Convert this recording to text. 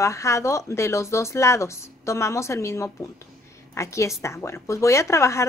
Trabajado de los dos lados, tomamos el mismo punto. Aquí está. Bueno, pues voy a trabajar.